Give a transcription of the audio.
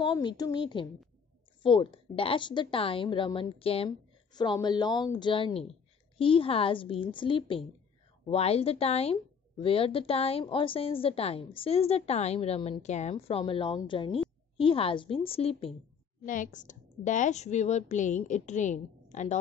For me to meet him. Fourth, dash the time Raman came from a long journey, he has been sleeping. While the time, where the time, or since the time? Since the time Raman came from a long journey, he has been sleeping. Next, dash we were playing, it rained. And